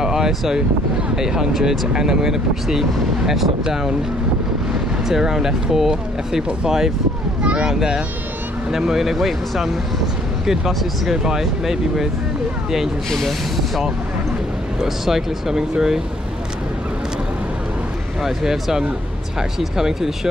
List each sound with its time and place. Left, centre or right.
0.0 s wind: centre
1.1 s speech: centre
5.0 s speech: centre
11.2 s speech: centre
14.8 s speech: centre
18.2 s speech: centre